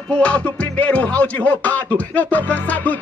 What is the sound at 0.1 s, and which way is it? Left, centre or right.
Music, centre.